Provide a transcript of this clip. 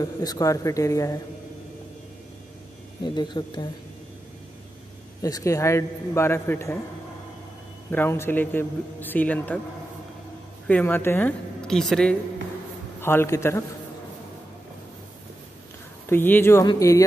Square feet area है, ये देख सकते हैं। इसकी हाइट 12 फीट है ग्राउंड से लेके सीलन तक। फिर हम आते हैं तीसरे हॉल की तरफ। तो ये जो हम एरिया